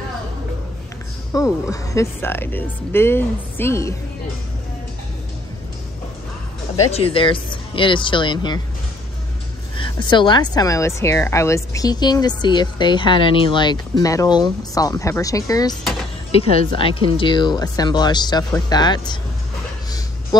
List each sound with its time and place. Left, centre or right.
1.3 s speech: centre
6.9 s speech: left
9.8 s speech: centre
15.8 s power windows: centre
16.3 s speech: left